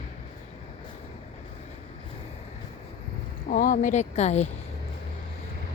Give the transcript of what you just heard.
อ๋อ ไม่ได้ไกล